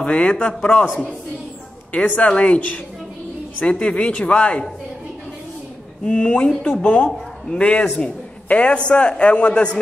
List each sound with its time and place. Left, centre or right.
0.0 s a man's voice: left
1.9 s a man's voice: left
3.8 s a man's voice: left
6.0 s a man's voice: left
6.6 s speech: left
7.1 s a man's voice: centre